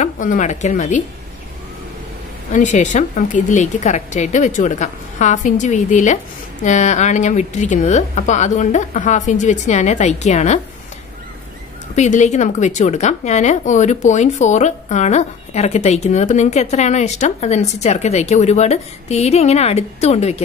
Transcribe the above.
ഒന്ന് മടക്കിയാൽ മതി. അതിനുശേഷം നമുക്ക് ഇതിലേക്ക് കറക്റ്റായിട്ട് വെച്ച് കൊടുക്കാം. ഹാഫ് ഇഞ്ച് വീതിയിൽ ആണ് ഞാൻ വിട്ടിരിക്കുന്നത്. അപ്പോൾ അതുകൊണ്ട് ഹാഫ് ഇഞ്ച് വെച്ച് ഞാൻ തയ്ക്കുകയാണ്. അപ്പോൾ ഇതിലേക്ക് നമുക്ക് വെച്ച് കൊടുക്കാം. ഞാൻ ഒരു 0.4 ആണ് ഇറക്കി തയ്ക്കുന്നത്. അപ്പോൾ നിങ്ങൾക്ക് എത്രയാണോ ഇഷ്ടം അതനുസരിച്ച് ഇറക്കി തയ്ക്കുക. ഒരുപാട് തീരെ ഇങ്ങനെ അടുത്ത് കൊണ്ട് വെക്കുക.